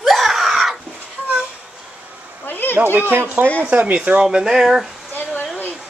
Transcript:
Hello. What are you No, we can't play with them. You throw them in there. Dad, what are we